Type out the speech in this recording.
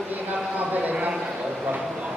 นี้ครับมอบได้เลยครับเดี๋ยวก่อน